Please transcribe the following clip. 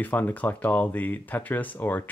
Be fun to collect all the Tetris or